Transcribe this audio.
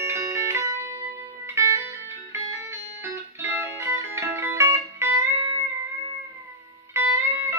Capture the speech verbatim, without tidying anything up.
(no speech)